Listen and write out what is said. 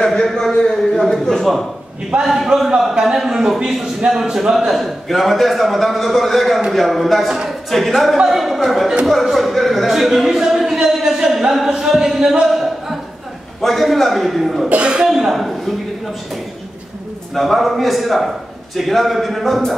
Βγαίνουν όλοι. Λοιπόν, υπάρχει πρόβλημα που κανέναν νομιμοποίηση των συνέδρων της ενότητας. Γραμματέα, σταματάμε εδώ τώρα, δεν κάνουμε διάλογο, εντάξει. Ξεκινάμε με αυτό το πράγμα. Τώρα, ξεκινήσαμε τη διαδικασία, μιλάμε τόση ώρα για την ενότητα. Όχι, δεν μιλάμε για την ενότητα. Για ποιο μιλάμε; Γιατί να ψηφίσεις. Να βάλω μία σειρά. Ξεκινάμε από την ενότητα.